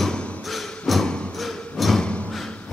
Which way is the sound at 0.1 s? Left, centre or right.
Left.